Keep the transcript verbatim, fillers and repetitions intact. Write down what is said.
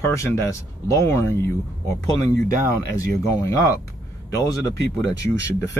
Person that's lowering you or pulling you down as you're going up, those are the people that you should defend.